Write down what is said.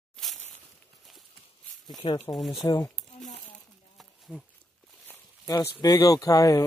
Be careful on this hill. I'm not walking down it. Got us big old coyote.